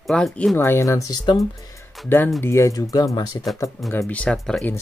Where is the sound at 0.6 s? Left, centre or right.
Left.